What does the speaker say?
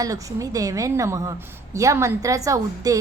लक्ष्मी देवे नमः. या मंत्राचा उद्देश.